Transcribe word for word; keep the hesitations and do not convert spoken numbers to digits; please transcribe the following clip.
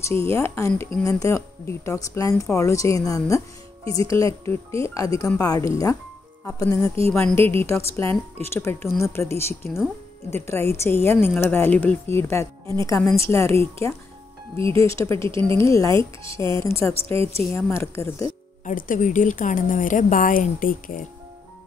ചെയ്യുക. ആൻഡ് ഇങ്ങനത്തെ detox plan follow ചെയ്യുന്ന അന്ന് ഫിസിക്കൽ ആക്ടിവിറ്റി അധികം പാടില്ല. അപ്പോൾ നിങ്ങൾക്ക് ഈ one day detox plan ഇഷ്ടപ്പെട്ടു എന്ന് പ്രതീക്ഷിക്കുന്നു. ഇത് ട്രൈ ചെയ്യുക. നിങ്ങളെ വാല്യുബിൾ ഫീഡ്ബാക്ക് എന്നെ കമൻസിൽ അറിയിക്കുക. വീഡിയോ ഇഷ്ടപ്പെട്ടിട്ടുണ്ടെങ്കിൽ like, share and subscribe ചെയ്യാൻ മറക്കരുത്. അടുത്ത വീഡിയോയിൽ കാണുന്നവരെ by and take care.